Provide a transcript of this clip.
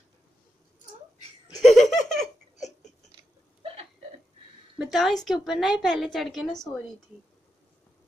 बताओ, इसके ऊपर ना ये पहले चढ़ के ना सो रही थी।